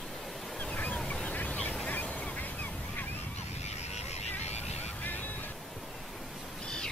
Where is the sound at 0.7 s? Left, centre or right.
Left.